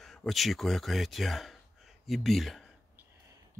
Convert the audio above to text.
Очікує каяття і біль.